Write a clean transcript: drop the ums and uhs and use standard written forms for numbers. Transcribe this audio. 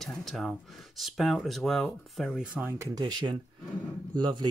Tactile. Spout as well, very fine condition. Lovely.